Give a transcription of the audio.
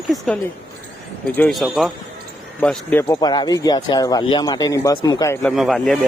ખિસકોલી. તો જોઈ શકો, બસ ડેપો પર આવી ગયા છે. હવે વાલિયા માટેની બસ મુકાય એટલે અમે વાલિયા.